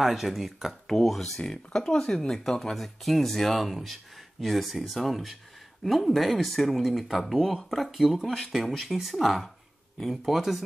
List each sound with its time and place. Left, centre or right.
0.0 s speech: centre
1.4 s speech: centre